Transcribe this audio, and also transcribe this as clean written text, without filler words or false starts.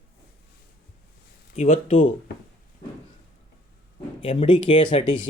ಇವತ್ತು MD KSRTC.